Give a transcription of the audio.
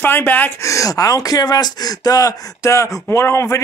Fine back. I don't care if that's the one home video.